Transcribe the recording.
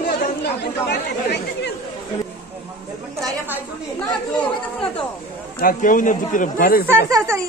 না, কেউ নেই ভিতরে, বাইরে। Sir, sir, sir.